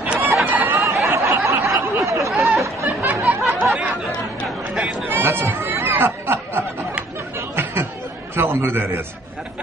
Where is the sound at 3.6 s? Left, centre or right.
Centre.